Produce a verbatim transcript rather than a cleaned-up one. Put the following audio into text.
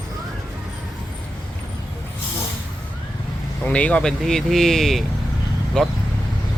ตรงนี้ก็เป็นที่ที่ รถ